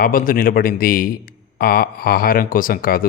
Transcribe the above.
రాబందు నిలబడింది ఆ ఆహారం కోసం కాదు.